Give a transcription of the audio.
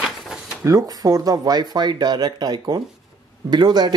Look for the Wi-Fi Direct icon. Below that